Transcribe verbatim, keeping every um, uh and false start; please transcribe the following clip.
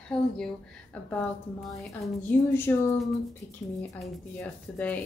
Tell you about my unusual pick-me idea today.